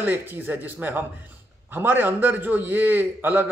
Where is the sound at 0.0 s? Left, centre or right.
Right.